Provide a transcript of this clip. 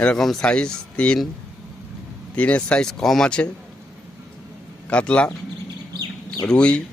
এরকম সাইজ 3, তিনের সাইজ কম আছে। কাতলা, রুই।